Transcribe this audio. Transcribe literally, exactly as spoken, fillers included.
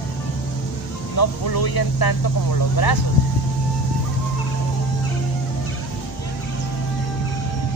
No fluyen tanto como los brazos.